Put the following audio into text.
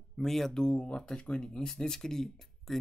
Meia do Atlético Goianiense, desde que ele